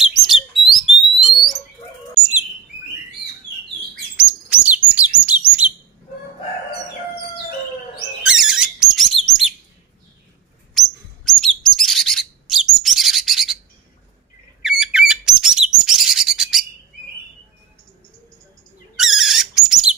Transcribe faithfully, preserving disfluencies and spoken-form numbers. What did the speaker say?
(no speech)